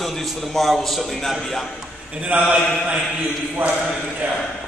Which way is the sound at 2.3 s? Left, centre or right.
Right.